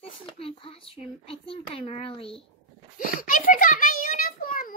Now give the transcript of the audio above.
This is my classroom. I think I'm early. I forgot my uniform!